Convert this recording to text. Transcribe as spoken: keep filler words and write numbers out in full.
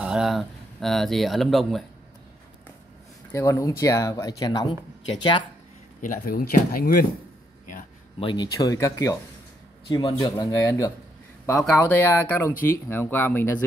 Ở à, gì ở Lâm Đồng vậy. Thế còn uống chè gọi chè nóng, chè chát thì lại phải uống chè Thái Nguyên. Yeah. Mình thì chơi các kiểu, chim ăn được là người ăn được. Báo cáo tới các đồng chí, ngày hôm qua mình đã.